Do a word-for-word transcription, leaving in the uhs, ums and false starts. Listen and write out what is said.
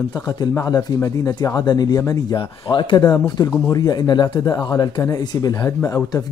منطقة المعلى في مدينة عدن اليمنية. وأكد مفتي الجمهورية أن الاعتداء على الكنائس بالهدم أو تفجير.